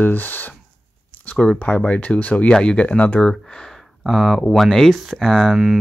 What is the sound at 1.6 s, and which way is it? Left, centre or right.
Speech, centre.